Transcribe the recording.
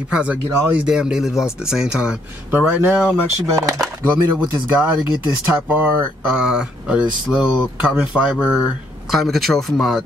You probably get all these damn daily vlogs at the same time. But right now, I'm actually about to go meet up with this guy to get this Type R, or this little carbon fiber climate control for my